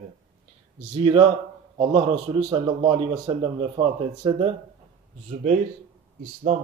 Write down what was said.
Zira Allah Resulü sallallahu aleyhi ve sellem vefat etse de Zübeyir İslam